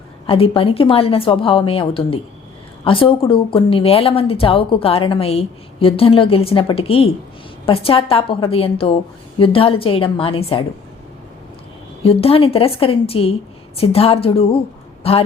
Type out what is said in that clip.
అది పనికి మాలిన స్వభావమే అవుతుంది. అశోకుడు కొన్ని వేల మంది చావుకు కారణమై యుద్ధంలో గెలిచినప్పటికీ పశ్చాత్తాప హృదయంతో యుద్ధాలు చేయడం మానేశాడు. యుద్ధాన్ని తిరస్కరించి సిద్ధార్థుడు భార్య.